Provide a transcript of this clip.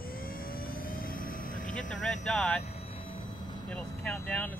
So if you hit the red dot, it'll count down to